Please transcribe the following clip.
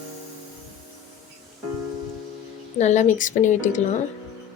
நல்லா மிக்ஸ் பண்ணி விட்டுக்கலாம்.